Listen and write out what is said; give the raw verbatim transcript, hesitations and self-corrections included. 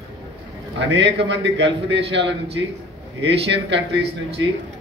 అనేక మంది గల్ఫ్ దేశాల నుంచి, ఏషియన్ కంట్రీస్ నుంచి.